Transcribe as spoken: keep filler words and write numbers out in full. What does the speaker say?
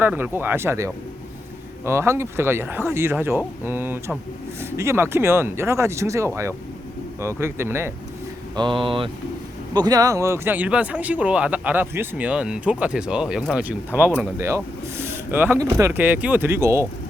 걸 꼭 아셔야 돼요. 어, 항균 필터가 여러 가지 일을 하죠. 어, 참 이게 막히면 여러 가지 증세가 와요. 어, 그렇기 때문에 어, 뭐 그냥 뭐 그냥 일반 상식으로 알아, 알아두셨으면 좋을 것 같아서 영상을 지금 담아보는 건데요. 어, 항균 필터 이렇게 끼워 드리고.